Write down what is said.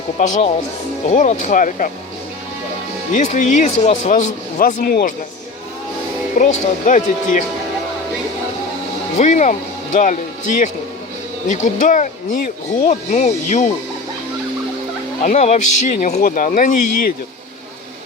Пожалуйста, город Харьков. Если есть у вас возможность, просто отдайте технику. Вы нам дали технику никуда не годную. Она вообще не годна, она не едет.